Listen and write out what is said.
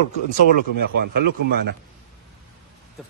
نصور لكم يا اخوان، خلوكم معنا.